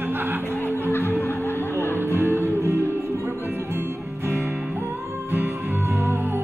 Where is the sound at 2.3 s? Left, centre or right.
Right.